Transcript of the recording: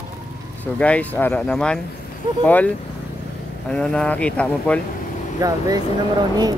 So guys, ara naman. Paul, ano nakita mo, Paul? Grabe, si Nong Ronnie.